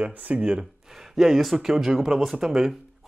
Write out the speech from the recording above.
seguir. E é isso que eu digo para você também.